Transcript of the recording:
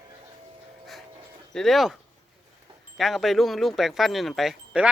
เร็วๆย่างเอาไปลุงลุงแปรงฟันอยู่นั่นไปไป